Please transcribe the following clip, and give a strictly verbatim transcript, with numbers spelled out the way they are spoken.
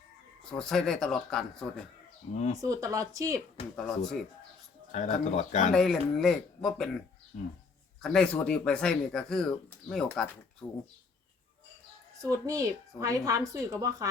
สูตรใช้ได้ตลอดกาลสูตรนี่ อืม สูตรตลอดชีพ อืมตลอดชีพ ใช้ได้ตลอดกาล คนใดเล่นเลขบ่เป็น อืม คันได้สูตรนี้ไปใช้นี่ก็คือมีโอกาสถูกสูง สูตรนี่ไผถามซื้อก็บ่ขาย